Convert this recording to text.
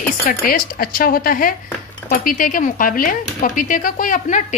इसका टेस्ट अच्छा होता है पपीते के मुकाबले। पपीते का कोई अपना।